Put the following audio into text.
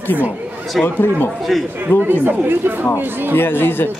L'ultimo. O il primo? Sì. L'ultimo. Oh, yes, he's a,